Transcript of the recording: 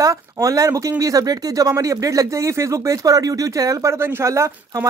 Online booking भी इस update की जब हमारी अपडेट लग जाएगी फेसबुक पेज पर और यूट्यूब चैनल पर, तो इंशाल्लाह।